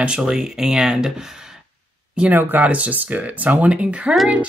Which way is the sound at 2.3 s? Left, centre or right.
Right.